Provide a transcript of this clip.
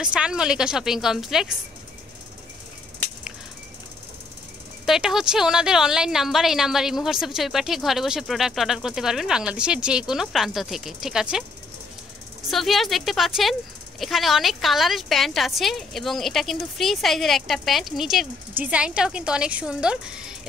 Eastern Mallika shopping complex. তো এটা হচ্ছে ওনাদের অনলাইন নাম্বার, এই নাম্বার ইমো হোয়াটসঅ্যাপে ছবি পাঠিয়ে ঘরে বসে প্রোডাক্ট অর্ডার করতে পারবেন বাংলাদেশের যে কোনো প্রান্ত থেকে, ঠিক আছে? সো ভিউয়ার্স দেখতে পাচ্ছেন এখানে অনেক কালারের প্যান্ট আছে এবং এটা কিন্তু ফ্রি সাইজের একটা প্যান্ট, নিচের ডিজাইনটাও কিন্তু অনেক সুন্দর।